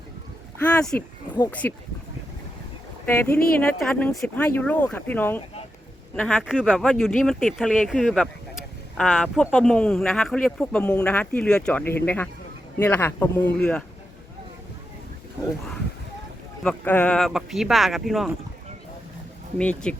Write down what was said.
50 60 แต่ที่นี่นะจานหนึ่ง15 ยูโรค่ะพี่น้อง นะคะ คือแบบว่าอยู่นี่มันติดทะเลคือแบบ พวกประมงนะคะเขาเรียกพวกประมงนะคะ ที่เรือจอดเห็นไหมคะนี่แหละค่ะ ประมงเรือ โอ้ บักผีบ้าค่ะพี่น้อง เมจิก